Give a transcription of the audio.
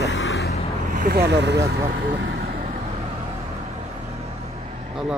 شوفوا على الربيع تبارك الله.